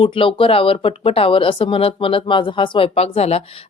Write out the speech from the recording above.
लवकर आवर, पटपट आवर असं म्हणत म्हणत माझा हा स्वयंपाक झाला.